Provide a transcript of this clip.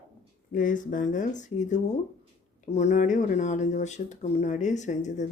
Lace bangles இதுவும் முன்னாடி ஒரு 4-5 வருஷத்துக்கு முன்னாடி செஞ்சது.